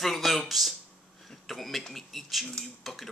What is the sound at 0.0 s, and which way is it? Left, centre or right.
Speech, centre.